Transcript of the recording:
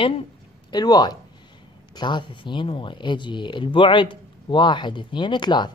ال Y، 3 2 Y. اجي البعد 1 2 3.